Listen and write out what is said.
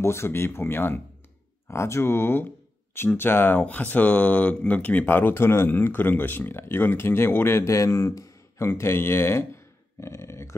모습이 보면 아주 진짜 화석 느낌이 바로 드는 그런 것입니다. 이건 굉장히 오래된 형태의.